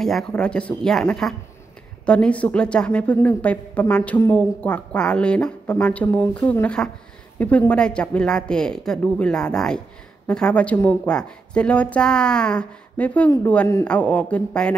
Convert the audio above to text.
ยาของเราจะสุกยากนะคะ ตอนนี้สุกแล้วจ้ะแม่พึ่งนึ่งไปประมาณชั่วโมงกว่าๆเลยนะประมาณชั่วโมงครึ่งนะคะแม่พึ่งไม่ได้จับเวลาแต่ก็ดูเวลาได้นะคะว่าชั่วโมงกว่าเสร็จแล้วจ้าแม่พึ่งด่วนเอาออกเกินไปนะ